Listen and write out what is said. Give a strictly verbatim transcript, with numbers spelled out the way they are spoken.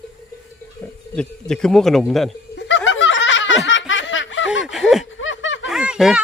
อย่าอย่าคือมุกขนมนั่น.